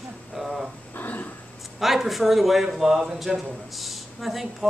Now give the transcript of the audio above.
I prefer the way of love and gentleness. And I think Paul